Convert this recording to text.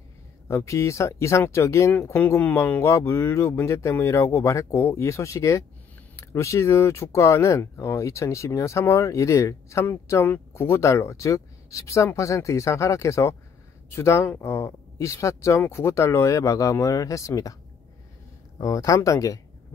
비이상적인 공급망과 물류 문제 때문이라고 말했고, 이 소식에 루시드 주가는 2022년 3월 1일 3.99달러, 즉 13% 이상 하락해서 주당 24.99달러에 마감을 했습니다. 다음 단계.